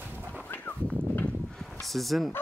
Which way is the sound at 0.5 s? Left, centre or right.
Left.